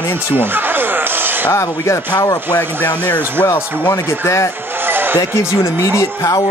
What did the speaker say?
Into him. Ah, but we got a power-up wagon down there as well, so we want to get that. That gives you an immediate power.